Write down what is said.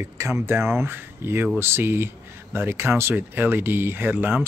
You come down, you will see that it comes with LED headlamps.